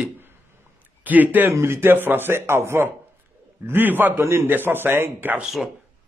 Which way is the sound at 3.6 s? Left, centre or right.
Right.